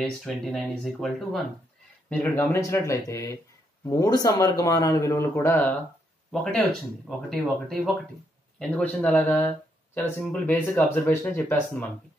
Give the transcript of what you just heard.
Base 29 is equal to 1. మీరు ఇక్కడ గమనించినట్లయితే మూడు సంవర్గమానాల విలువలు కూడా ఒకటే వచ్చింది, 1 1 1. ఎందుకు వచ్చింది అలాగా? చాలా simple basic observation చెప్పేస్తుంది మనకి.